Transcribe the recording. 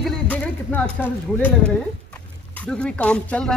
देख रहे हैं कितना अच्छा से झूले लग रहे हैं, जो कि भी काम चल रहा है।